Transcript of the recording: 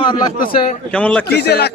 লাগতেছে। কেমন লাগতেছে?